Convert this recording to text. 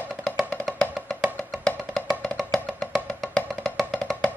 (no speech)